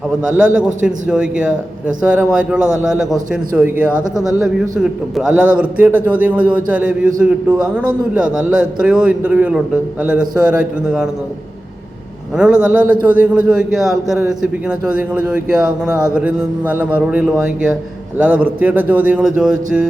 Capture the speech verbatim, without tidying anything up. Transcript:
അപ്പോൾ നല്ല നല്ല ക്വസ്റ്റ്യൻസ് ചോദിക്കുക, രസകരമായിട്ടുള്ള നല്ല നല്ല ക്വസ്റ്റ്യൻസ് ചോദിക്കുക, അതൊക്കെ നല്ല വ്യൂസ് കിട്ടും. അല്ലാതെ വൃത്തികെട്ട ചോദ്യങ്ങൾ ചോദിച്ചാലേ വ്യൂസ് കിട്ടൂ അങ്ങനെയൊന്നുമില്ല. നല്ല എത്രയോ ഇന്റർവ്യൂകളുണ്ട് നല്ല രസകരമായിട്ടിരുന്ന് കാണുന്നത്. അങ്ങനെയുള്ള നല്ല നല്ല ചോദ്യങ്ങൾ ചോദിക്കുക, ആൾക്കാരെ രസിപ്പിക്കുന്ന ചോദ്യങ്ങൾ ചോദിക്കുക, അങ്ങനെ അവരിൽ നിന്ന് നല്ല മറുപടികൾ വാങ്ങിക്കുക. അല്ലാതെ വൃത്തികെട്ട ചോദ്യങ്ങൾ ചോദിച്ച്.